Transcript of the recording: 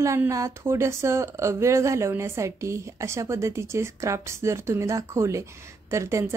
मुलांना थोडंसं वेळ घालवण्यासाठी अशा पद्धतीचे क्राफ्ट्स जर तुम्ही दाखवले तर त्यांचा